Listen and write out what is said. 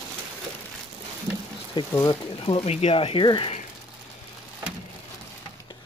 Let's take a look at what we got here.